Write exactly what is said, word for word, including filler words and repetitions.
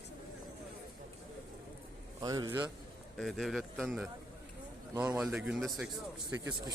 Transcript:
Ayrıca e, devletten de normalde günde sekiz kişi.